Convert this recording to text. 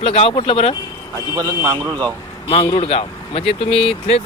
आपलं गाव कुठलं बरं? आजीबालंग मांगरूळ गाव. मांगरूळ गाव. म्हणजे तुम्ही इथलेच.